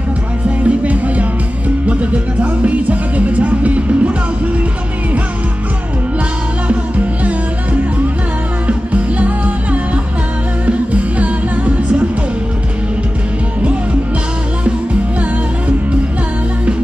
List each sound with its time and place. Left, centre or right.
0.7 s music: right
6.7 s music: right
8.6 s music: right